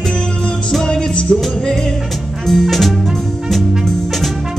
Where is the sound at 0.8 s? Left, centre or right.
Centre.